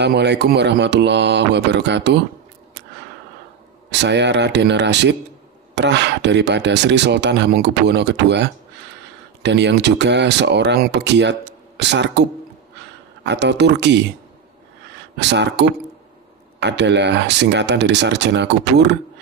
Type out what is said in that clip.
Assalamualaikum warahmatullahi wabarakatuh. Saya Raden Rasyid, trah daripada Sri Sultan Hamengkubuwono II, dan yang juga seorang pegiat Sarkup atau Turki. Sarkup adalah singkatan dari Sarjana Kubur.